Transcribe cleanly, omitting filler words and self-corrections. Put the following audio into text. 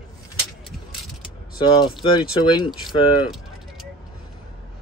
So 32 inch for